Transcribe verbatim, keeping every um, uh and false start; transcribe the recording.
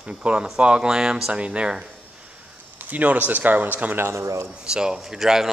You put on the fog lamps. I mean, they're, you notice this car when it's coming down the road. So if you're driving